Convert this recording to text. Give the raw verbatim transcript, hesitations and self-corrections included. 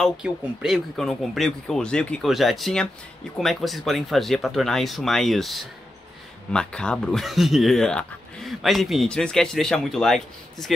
O que eu comprei, o que eu não comprei, o que eu usei, o que eu já tinha e como é que vocês podem fazer pra tornar isso mais macabro. Yeah. Mas enfim, gente, não esquece de deixar muito like, se inscrever.